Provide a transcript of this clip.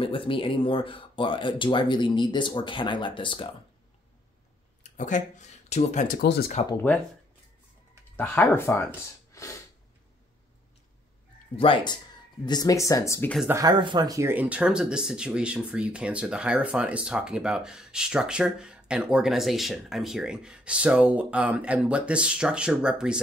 With me anymore? Or do I really need this, or can I let this go? Okay. Two of Pentacles is coupled with the Hierophant. Right. This makes sense because the Hierophant here, in terms of this situation for you, Cancer, the Hierophant is talking about structure and organization, I'm hearing. So, and what this structure represents.